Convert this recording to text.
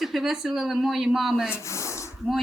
Виселили мої мами, мої.